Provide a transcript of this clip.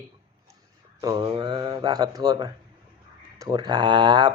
โอ้ ป้าขอโทษมา โทษครับ